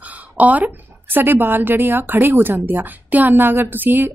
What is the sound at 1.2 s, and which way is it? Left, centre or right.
A woman's voice, right.